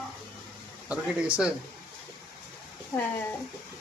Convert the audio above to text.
আরো কেটে গেছে। হ্যাঁ।